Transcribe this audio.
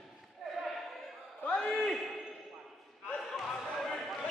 Vai!